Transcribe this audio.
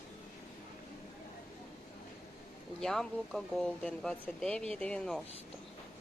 Яблука Голден 29,90.